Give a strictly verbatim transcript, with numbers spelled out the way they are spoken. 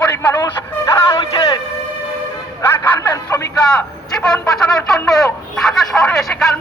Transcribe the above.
গরিব মানুষ যারা ওই যে গার্মেন্টস শ্রমিকরা জীবন বাঁচানোর জন্য ঢাকা শহরে এসে।